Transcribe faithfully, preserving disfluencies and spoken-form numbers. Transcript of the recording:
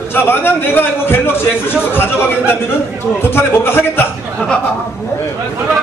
자, 만약 내가 이거 갤럭시 에스 식스 가져가게 된다면은 도탄에 뭔가 하겠다.